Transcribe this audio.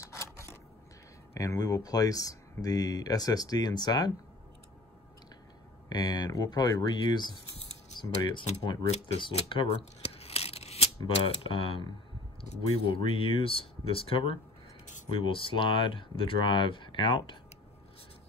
And we will place the SSD inside, and we'll probably reuse, somebody at some point ripped this little cover, but we will reuse this cover. We will slide the drive out.